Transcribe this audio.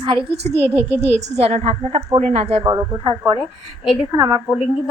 ভারী কিছু দিয়ে ঢেকে দিয়েছি যেন ঢাকনাটা পড়ে না যায় বলক ওঠার পরে। এই দেখুন আমার পুডিং কিন্তু।